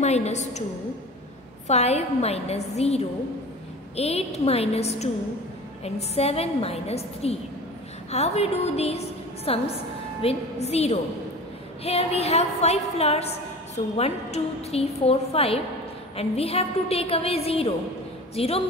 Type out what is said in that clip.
Minus 2, 5 minus 0, 8 minus 2 and 7 minus 3. How we do these sums with 0? Here we have 5 flowers, so 1, 2, 3, 4, 5, and we have to take away 0. 0.